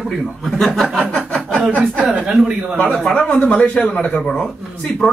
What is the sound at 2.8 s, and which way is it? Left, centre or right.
Speech, centre.